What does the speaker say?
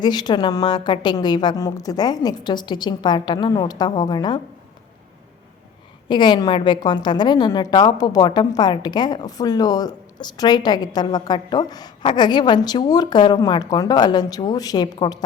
ಇದಿಷ್ಟು ನಮ್ಮ ಕಟ್ಟಿಂಗು ಇವಾಗ ಮುಗ್ದಿದೆ. ನೆಕ್ಸ್ಟು ಸ್ಟಿಚಿಂಗ್ ಪಾರ್ಟನ್ನು ನೋಡ್ತಾ ಹೋಗೋಣ. ಈಗ ಏನು ಮಾಡಬೇಕು ಅಂತಂದರೆ, ನನ್ನ ಟಾಪು ಬಾಟಮ್ ಪಾರ್ಟ್ಗೆ ಫುಲ್ಲು ಸ್ಟ್ರೈಟ್ ಆಗಿತ್ತಲ್ವ ಕಟ್ಟು, ಹಾಗಾಗಿ ಒಂಚೂರು ಕರ್ವ್ ಮಾಡಿಕೊಂಡು ಅಲ್ಲೊಂಚೂರು ಶೇಪ್ ಕೊಡ್ತಾ.